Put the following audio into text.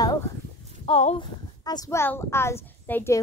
As well as they do.